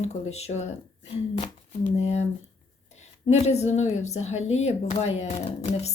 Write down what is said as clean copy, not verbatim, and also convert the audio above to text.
Інколи що не резонує взагалі, буває не.